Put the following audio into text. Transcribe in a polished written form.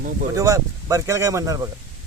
मग तो बारक्याला काय म्हणणार बघा.